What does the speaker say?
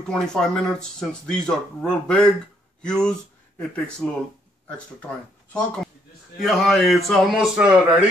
25 minutes. Since these are real big, huge, it takes a little extra time. So I'll come. Yeah, hi, it's almost ready.